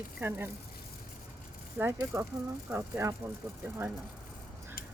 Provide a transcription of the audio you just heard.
শিক্ষা নেন, লাইফে কখনো কাউকে আপন করতে হয় না।